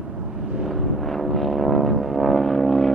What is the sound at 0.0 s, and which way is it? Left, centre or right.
Vehicle, centre.